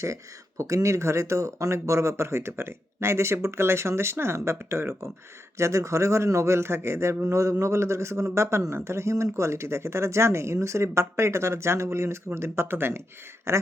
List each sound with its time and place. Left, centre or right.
0.0 s a man's voice: right